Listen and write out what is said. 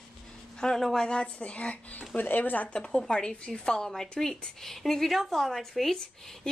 I don't know why that's there. It was at the pool party if you follow my tweets. And if you don't follow my tweets, you